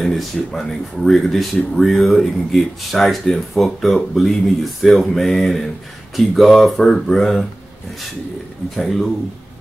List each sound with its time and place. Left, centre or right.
0.0 s speech: centre
8.7 s speech: centre